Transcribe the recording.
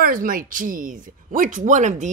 Where's my cheese? Which one of these?